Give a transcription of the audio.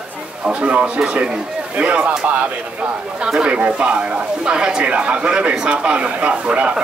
好吃哦，谢谢你。没有 300啊，卖200。这卖500的啦，这摆较济啦，啊，阁咧卖300、200，无啦。